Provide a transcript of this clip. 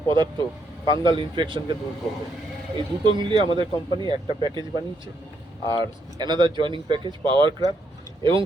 পদার্থ ফাঙ্গাল ইনফেকশনকে দূর করবে। এই দুটো মিলিয়ে আমাদের কোম্পানি একটা প্যাকেজ বানিয়েছে। আর another joining package power craft এবং।